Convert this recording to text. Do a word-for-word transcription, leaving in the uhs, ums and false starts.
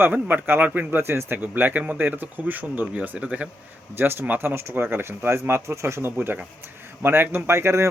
পাবেন, but colour প্রিন্টগুলো change থাকবে। ব্ল্যাকের মধ্যে এটা তো খুবই সুন্দর ভিউয়ার্স, এটা দেখেন, জাস্ট মাথা নষ্ট করা কালেকশন। প্রাইস মাত্র ছয়শো নব্বই টাকা, মানে একদম পাইকারি।